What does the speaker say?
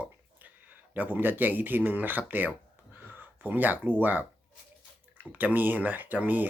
เดี๋ยวผมจะแจ้งอีกทีหนึ่งนะครับ แต่ ผมอยากรู้ว่า จะมีนะจะมี